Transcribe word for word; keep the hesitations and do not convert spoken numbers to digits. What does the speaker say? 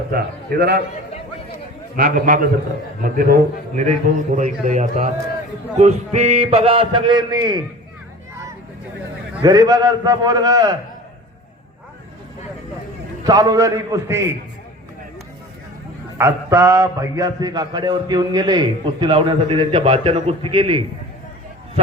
हे जरा माग माग सरका. मध्ये भाऊ, निलेश भाऊ, थोडं इकडे या. आता कुस्ती बघा सगळ्यांनी. गरीबाघरचा पोरग. चालू झाली कुस्ती. आता भैया शेख आखाड्यावरती येऊन गेले कुस्ती लावण्यासाठी. त्यांच्या भाच्यानं कुस्ती केली.